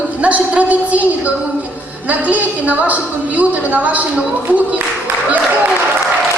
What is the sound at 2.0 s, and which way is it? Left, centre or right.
A woman's voice, right.